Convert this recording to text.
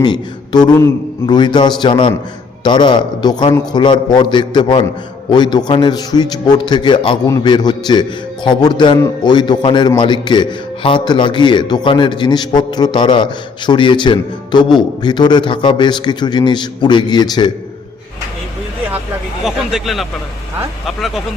তরুণ রুইদাস জানান, তারা দোকান খোলার পর দেখতে পান ওই দোকানের সুইচ বোর্ড থেকে আগুন বের হচ্ছে। খবর দেন ওই দোকানের মালিককে। হাত লাগিয়ে দোকানের জিনিসপত্র তারা সরিয়েছেন, তবু ভিতরে থাকা বেশ কিছু জিনিস পুড়ে গিয়েছে। এই পর্যন্তই হাত লাগিয়ে দিয়ে। কখন দেখলেন আপনারা? হ্যাঁ? আপনারা কখন?